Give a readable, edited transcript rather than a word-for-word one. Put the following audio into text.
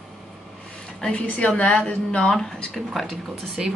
And if you see on there, there's none. It's going to be quite difficult to see.